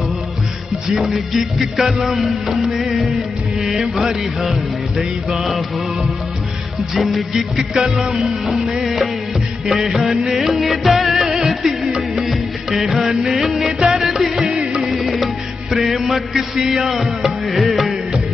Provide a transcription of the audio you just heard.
जिनगी कलम में भरिहन दैबा हो, जिनगी कलम में एहन निदर्दी, एहन निदर्दी प्रेमक सिया।